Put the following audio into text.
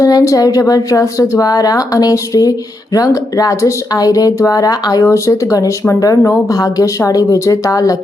And charitable trust દ્વારા અને શ્રી રંગ રાજેશ આયરે દ્વારા આયોજિત ગણેશ મંડળનો ભાગ્યશાળી વિજેતા.